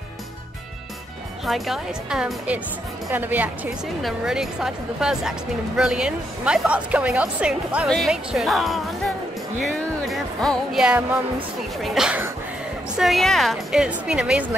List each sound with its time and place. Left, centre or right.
1.4 s speech: centre